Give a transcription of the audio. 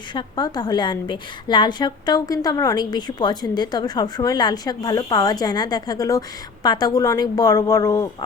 শাক পাও তাহলে আনবে। লাল শাকটাও কিন্তু আমার অনেক বেশি পছন্দের, তবে সবসময় লাল শাক ভালো পাওয়া যায় না। দেখা গেলো পাতাগুলো অনেক বড় বড়।